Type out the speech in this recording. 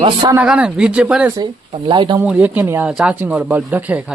વરસાદના કારણે વીજ પડે છે, પણ લાઈટ અમુક એક નહીં, આ ચાર્જિંગ વાળો બલ્બ દખે.